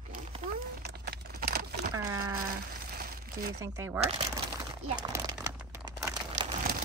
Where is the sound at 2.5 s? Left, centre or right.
Right.